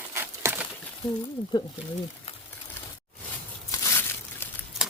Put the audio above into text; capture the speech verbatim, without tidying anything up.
โอ้ยมันเถอะจังเลย